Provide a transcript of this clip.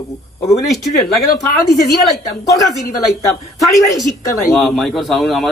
ওগু বলে স্টুডেন্ট লাগে তো পা দিছে, ছিড়ি ফেলাইতাম, গগা ছিড়ি ফেলাইতাম, পারিবারিক শিক্ষা নাই। বাহ, মাইকর সাউন্ড আমার।